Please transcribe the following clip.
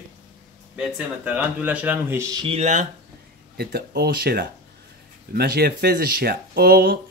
בעצם הטרנטולה שלנו השילה את העור שלה. ומה שיפה זה שהעור